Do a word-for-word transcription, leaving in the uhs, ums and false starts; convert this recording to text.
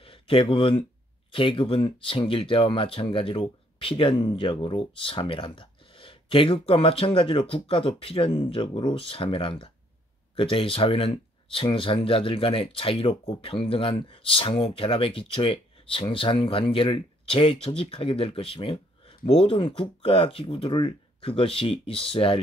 계급은, 계급은 생길 때와 마찬가지로 필연적으로 사멸한다. 계급과 마찬가지로 국가도 필연적으로 사멸한다. 그때의 사회는 생산자들 간의 자유롭고 평등한 상호 결합의 기초에 생산관계를 재조직하게 될 것이며 모든 국가기구들을 그것이 있어야 할